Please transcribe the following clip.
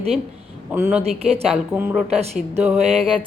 দিন। অন্যদিকে চাল কুমড়োটা সিদ্ধ হয়ে গেছে।